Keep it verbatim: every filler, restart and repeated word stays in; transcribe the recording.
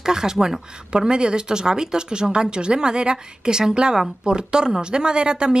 Cajas? Bueno, por medio de estos gabitos, que son ganchos de madera, que se anclaban por tornos de madera también.